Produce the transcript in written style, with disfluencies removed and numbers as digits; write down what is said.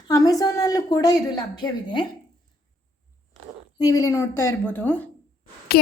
ಅಮೆಝಾನಲ್ಲೂ ಕೂಡ ಇದು ಲಭ್ಯವಿದೆ. ನೀವಿಲ್ಲಿ ನೋಡ್ತಾ ಇರ್ಬೋದು.